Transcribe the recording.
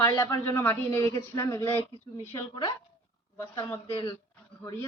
লেপার জন্য মাটি এনে রেখেছিলাম, এগুলো কিছু মিশেল করে বস্তার মধ্যে ভরিয়ে।